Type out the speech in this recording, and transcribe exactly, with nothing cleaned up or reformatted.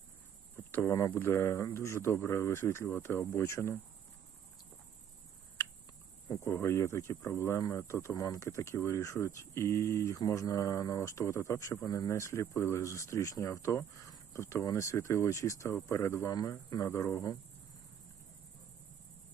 Тобто вона буде дуже добре висвітлювати обочину. У кого є такі проблеми, то туманки такі вирішують. І їх можна налаштувати так, щоб вони не сліпили зустрічні авто. Тобто вони світили чисто перед вами на дорогу.